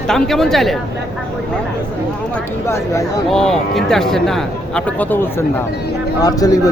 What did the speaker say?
দাম কেমন চাইলেন? ও, কিনতে আসছেন না? আপনি কত বলছেন দাম? 48।